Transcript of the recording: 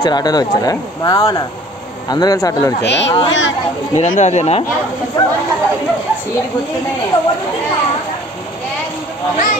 ఆటోలో వచ్చారా? అందరూ కలిసి ఆటోలో వచ్చారా? మీరందరూ అదేనా?